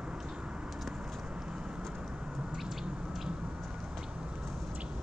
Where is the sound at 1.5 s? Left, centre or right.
Centre.